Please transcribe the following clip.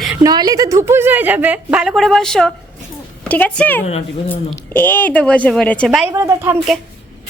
নইলে তো ধুপুস হয়ে যাবে। ভালো করে বসো, ঠিক আছে? এই তো বসে পড়েছে। বাই বলে দাও ঠামকে।